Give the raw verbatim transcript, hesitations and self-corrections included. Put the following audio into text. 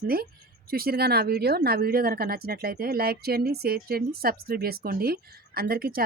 చూసిరుగా నా వీడియో. నా వీడియో కనుక నచ్చినట్లయితే లైక్ చేయండి, షేర్ చేయండి, సబ్స్క్రైబ్ చేసుకోండి. అందరికీ చాలా.